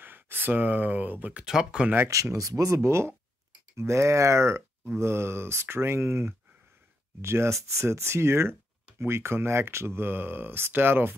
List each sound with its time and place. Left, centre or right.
0.0 s speech: right
1.4 s speech: centre
2.3 s speech: right